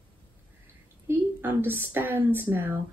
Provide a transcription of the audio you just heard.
He understands now.